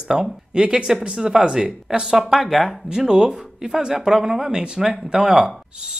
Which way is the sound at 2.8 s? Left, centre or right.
Centre.